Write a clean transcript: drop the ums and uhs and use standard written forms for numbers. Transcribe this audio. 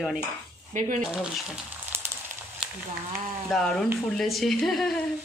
অনেক বের করে। দারুণ ফুলেছে।